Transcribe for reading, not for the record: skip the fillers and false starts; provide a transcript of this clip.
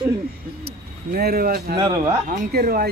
नहीं रोवा। ना रोवा। हमके रोवा।